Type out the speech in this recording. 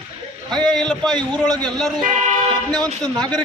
ಹಾಗೆ ಇಲ್ಲಪ್ಪ, ಈ ಊರೊಳಗೆ ಎಲ್ಲರೂ ಪ್ರಜ್ಞಾವಂತ ನಾಗರಿಕ.